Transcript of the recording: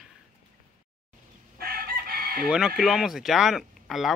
Y bueno, aquí lo vamos a echar al agua.